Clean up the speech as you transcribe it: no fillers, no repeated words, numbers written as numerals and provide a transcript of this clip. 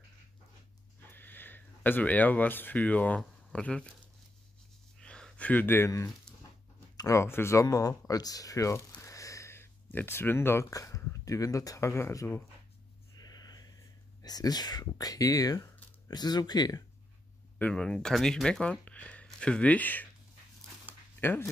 Also eher was für, wartet, für den, ja, für Sommer als für jetzt Winter, die Wintertage. Also es ist okay. Es ist okay. Man kann nicht meckern. Für Wish. Ja.